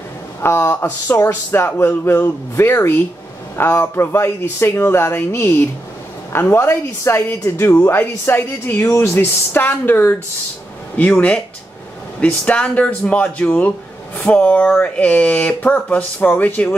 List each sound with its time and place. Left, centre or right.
0.4 s a woman's voice: left
12.4 s speech: centre